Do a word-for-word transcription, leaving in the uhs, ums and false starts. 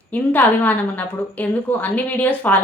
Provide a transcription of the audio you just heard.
ఇంత అభిమానం ఉన్నప్పుడు ఎందుకు అన్ని వీడియోస్ ఫాలో.